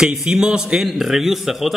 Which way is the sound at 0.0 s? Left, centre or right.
Centre.